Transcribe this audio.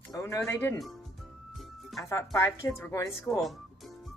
Oh no, they didn't. I thought 5 kids were going to school.